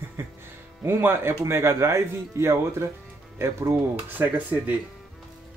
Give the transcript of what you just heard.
Uma é pro Mega Drive e a outra é pro Sega CD.